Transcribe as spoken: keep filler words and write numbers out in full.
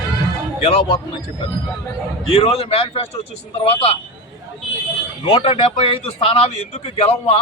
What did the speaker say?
గెలవబోతుందని చెప్పారు. ఈ రోజు మేనిఫెస్టో చూసిన తర్వాత నూట డెబ్బై ఐదు స్థానాలు ఎందుకు గెలవమా?